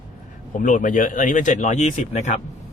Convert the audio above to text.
ผมโหลดมาเยอะ อันนี้เป็น 720 นะครับ